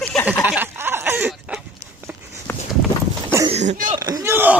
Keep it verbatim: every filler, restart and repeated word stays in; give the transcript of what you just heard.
No! No!